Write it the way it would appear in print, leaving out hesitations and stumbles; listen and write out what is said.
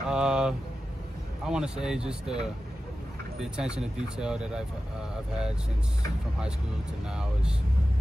I want to say just the attention to detail that I've had since from high school to now is